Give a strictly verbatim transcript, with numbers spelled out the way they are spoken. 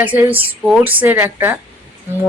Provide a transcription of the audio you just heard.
Sports এর একটা।